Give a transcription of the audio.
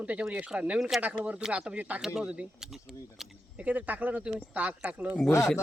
त्याच्यामध्ये एक्स्ट्रा नवीन काय टाकलं बरं तुम्ही? आता म्हणजे टाकत नव्हतं ते. हे काहीतरी टाकलं ना तुम्ही, ताक टाकलं. बुरशी.